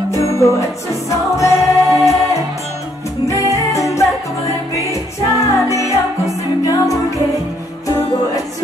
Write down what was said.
သူကိုအချစ်ဆုံးပဲမင်းဘက်ကလေးပြီးချတဲ့ရောက်ကိုစပြောင်းခဲ့သူကိုအချစ်။